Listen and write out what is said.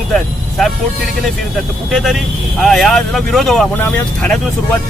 आहेत, साहेब पोटतिडकीने फिरतात, तर कुठेतरी याला विरोध व्हावा म्हणून आम्ही आज ठाण्यातून सुरुवात.